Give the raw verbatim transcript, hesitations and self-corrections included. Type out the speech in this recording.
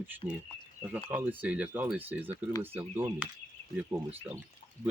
Учні жахалися і лякалися, і закрилися в домі в якомусь там.